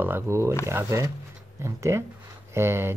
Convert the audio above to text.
أقول يابا انت.